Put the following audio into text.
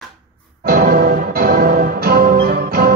(no speech)